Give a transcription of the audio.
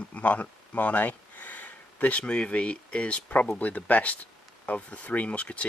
Mornay. This movie is probably the best of the three Musketeer.